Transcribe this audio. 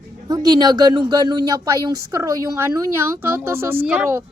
Oh, ginaganon-ganon niya pa yung screw, yung ano niya, ang kauto sa screw.